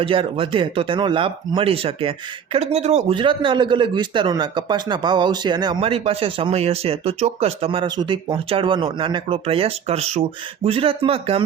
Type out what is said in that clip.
બજાર વધે તો તેનો લાભ મળી શકે. ખેડૂત મિત્રો, ગુજરાતના અલગ અલગ વિસ્તારોના કપાસના ભાવ આવશે અને અમારી પાસે સમય હશે તો ચોક્કસ તમારા સુધી પહોંચાડવાનો નાનકડો પ્રયાસ કરશું. ગુજરાતમાં ગામ.